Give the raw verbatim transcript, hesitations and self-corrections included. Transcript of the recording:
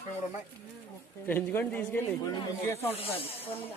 పెంచుకొని తీసుకెళ్ళి.